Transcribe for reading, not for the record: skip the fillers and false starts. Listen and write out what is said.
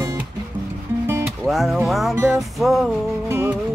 What a wonderful world.